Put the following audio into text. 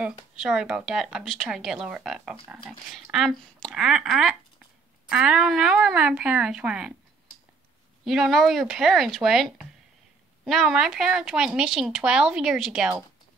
Oh, sorry about that. I'm just trying to get lower. Okay. I don't know where my parents went. You don't know where your parents went? No, my parents went missing 12 years ago.